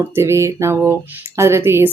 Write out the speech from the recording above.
ನೋಡ್ತೀವಿ ನಾವು. ಅದೇ ರೀತಿ.